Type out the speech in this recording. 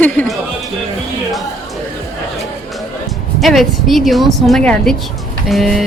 Evet, videonun sonuna geldik.